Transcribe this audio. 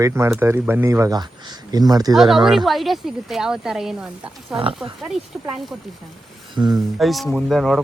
Weight ಮಾಡ್ತಾರೆ. ಬನ್ನಿ, ಇವಾಗ ಏನ್ ಮಾಡ್ತಿದ್ದಾರೆ ನೋಡೋಣ. ಅವ್ರಿಗೂ ಐಡಿಯಾ ಸಿಗುತ್ತೆ ಯಾವ ತರ ಏನು ಅಂತ. ಸೊ ಅದಕ್ಕೋಸ್ಕರ ಇಷ್ಟು ಪ್ಲಾನ್ ಕೊಟ್ಟಿದ್ದು ನಾನು. ಗೈಸ್, ಮುಂದೆ.